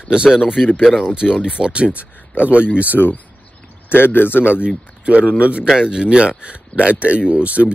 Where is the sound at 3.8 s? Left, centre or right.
Left.